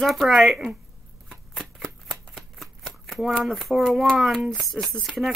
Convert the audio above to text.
Upright. One on the Four of Wands. Is this connection?